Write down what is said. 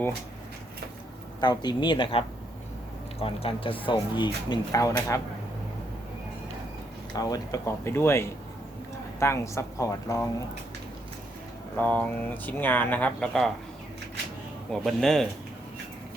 เตาตีมีดนะครับ ก่อนการจะส่งอีกหนึ่งเตานะครับ เตาก็จะประกอบไปด้วย ตั้ง support รองชิ้นงานนะครับ แล้วก็ หัว burner.